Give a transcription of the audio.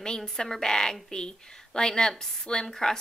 Main summer bag, the Lighten Up Slim Cross.